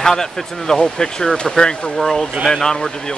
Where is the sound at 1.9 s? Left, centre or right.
Centre.